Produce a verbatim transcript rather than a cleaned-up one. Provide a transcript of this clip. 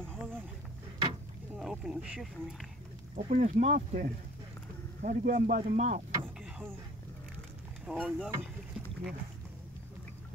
Hold on. It's not opening shit for me. Open his mouth then. Try to grab him by the mouth. Okay, hold on. Hold on. Yeah.